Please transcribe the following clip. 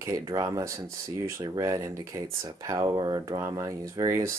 Drama, since usually red indicates power or drama. Use various